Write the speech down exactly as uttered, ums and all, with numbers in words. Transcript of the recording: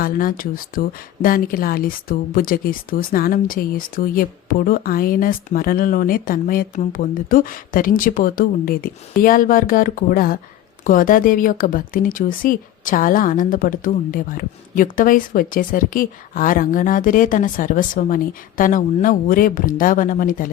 పాలన చూస్తూ, దానికి లాలిస్తూ, బుజ్జగిస్తూ, స్నానం చేయిస్తూ, ఎప్పుడూ ఆయన స్మరణలోనే తన్మయత్వం పొందుతూ తరించిపోతూ ఉండేది. పెరియాళ్వార్ గారు కూడా గోదాదేవి యొక్క భక్తిని చూసి చాలా ఆనందపడుతూ ఉండేవారు. యుక్త వయసు వచ్చేసరికి ఆ రంగనాథుడే తన సర్వస్వమని, తన ఉన్న ఊరే బృందావనమని తల.